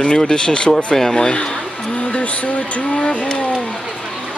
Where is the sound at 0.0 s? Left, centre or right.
Left.